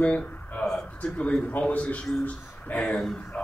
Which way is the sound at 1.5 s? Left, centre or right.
Left.